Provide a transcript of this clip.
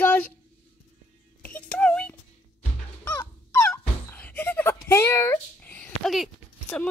Gosh. He's throwing a pear. Okay, so.